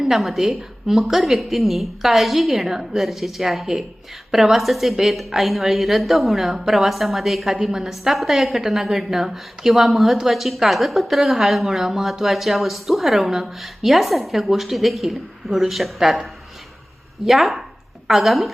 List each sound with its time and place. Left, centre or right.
0.0 s a woman's voice: centre